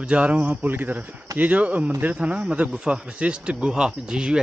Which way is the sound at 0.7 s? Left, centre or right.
Right.